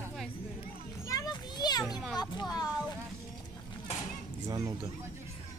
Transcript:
Я в не попал. Зануда.